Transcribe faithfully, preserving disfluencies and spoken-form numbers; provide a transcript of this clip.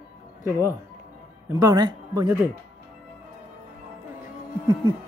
Cái bộ em bao này, bao nhiêu tiền?